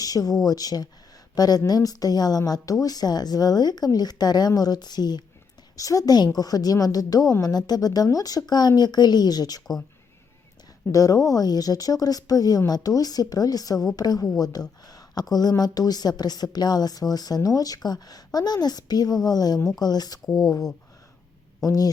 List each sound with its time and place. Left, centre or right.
0.0 s a woman's voice: left
5.7 s a woman's voice: left
10.9 s a woman's voice: left
20.2 s speech: centre
21.6 s speech: left